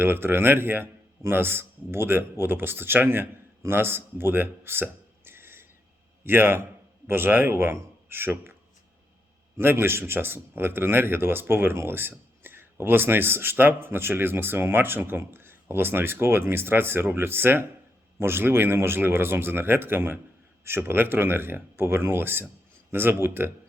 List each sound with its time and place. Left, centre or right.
0.0 s a man's voice: right
9.6 s a man's voice: right